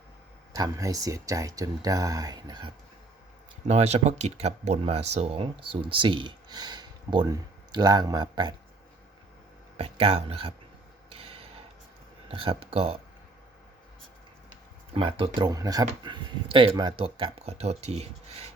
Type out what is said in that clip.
ทำให้เสียใจจนได้นะครับ น้อยเฉพาะกิจครับบนมา 204 บนล่างมา 8 89 นะครับ ก็ มาตัวตรงนะครับ เอ้ยมาตัวกลับขอโทษที